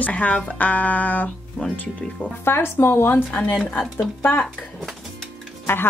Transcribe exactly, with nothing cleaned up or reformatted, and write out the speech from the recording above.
I have uh, one, two, three, four, five small ones, and then at the back I have